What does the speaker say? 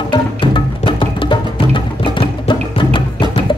(no speech)